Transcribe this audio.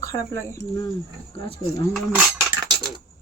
খারাপ লাগে। না, কাজ করে। আমি।